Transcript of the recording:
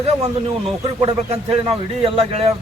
ಒಂದು ನೀವು ನೌಕರಿ ಕೊಡಬೇಕಂತ ಹೇಳಿ ನಾವು ಇಡೀ ಎಲ್ಲ ಗೆಳೆಯರ.